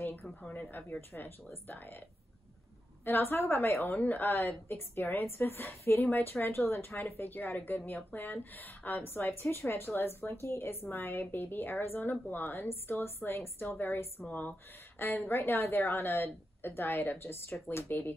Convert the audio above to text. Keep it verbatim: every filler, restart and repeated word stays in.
Main component of your tarantula's diet. And I'll talk about my own uh, experience with feeding my tarantulas and trying to figure out a good meal plan. Um, so I have two tarantulas. Blinky is my baby Arizona blonde, still a sling, still very small. And right now they're on a, a diet of just strictly baby